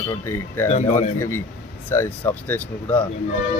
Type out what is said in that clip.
11 kV sub station కూడా.